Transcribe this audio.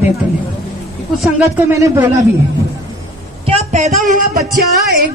देते हैं। कुछ संगत को मैंने बोला भी है, क्या पैदा हुआ बच्चा एक।